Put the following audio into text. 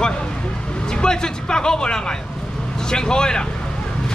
块，一尾剩100块无人爱，1000块的啦。